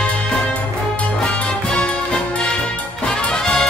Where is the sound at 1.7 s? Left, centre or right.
Left.